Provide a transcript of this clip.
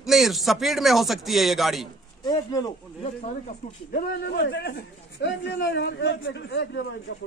इतनी स्पीड में हो सकती है ये गाड़ी। एक ले लो, ये सारे का ले लो, ले लो, एक ले लो यार, एक ले लो इनका।